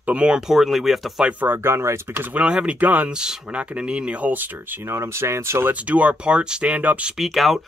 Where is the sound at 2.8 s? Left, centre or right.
Right.